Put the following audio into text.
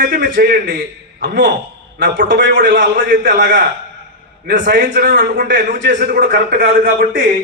అయితే మీరు చేయండి. అమ్మో నాకు పుట్టబోయే వాడు ఇలా అల్లరి చేస్తే అలాగా నేను సహించడం అనుకుంటే నువ్వు చేసేది కూడా కరెక్ట్ కాదు. కాబట్టి.